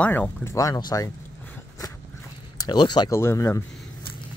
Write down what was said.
Vinyl. It's vinyl siding. It looks like aluminum.